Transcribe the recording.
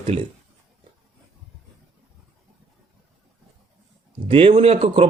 లేదు. దేవుని యొక్క కృప.